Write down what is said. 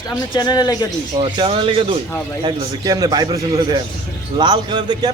আপনি চ্যানেলে লেগে দিই। ও, চ্যানেলে লেগে দুই। হ্যাঁ ভাই। একদম কেমনে ভাইব্রেশন করে দেন লাল কালার দিয়ে।